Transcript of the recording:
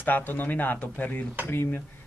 Stato nominato per il premio.